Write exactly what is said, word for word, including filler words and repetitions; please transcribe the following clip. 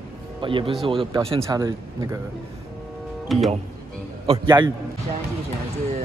也不是我的表现差的那个理由。哦，押韵。现在进行的是。